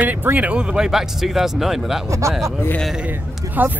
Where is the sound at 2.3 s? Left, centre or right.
Centre.